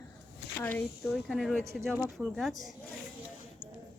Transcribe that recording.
আর এই তো এখানে রয়েছে জবা ফুল গাছ।